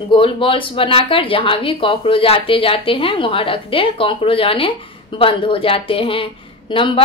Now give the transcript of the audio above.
गोल balls बनाकर जहाँ भी कॉकरोच आते जाते हैं वहाँ रख दे, कॉकरोच आने बंद हो जाते हैं। नंबर